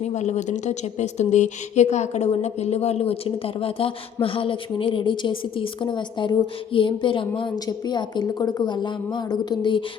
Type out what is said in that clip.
వాళ్ళ వదినతో చెప్పేస్తుంది. ఇక అక్కడ ఉన్న పెళ్లి వాళ్ళు వచ్చిన తర్వాత మహాలక్ష్మిని రెడీ చేసి తీసుకుని వస్తారు. ఏం పేరమ్మా అని చెప్పి ఆ పెళ్లి కొడుకు వాళ్ళ అమ్మ అడుగుతుంది.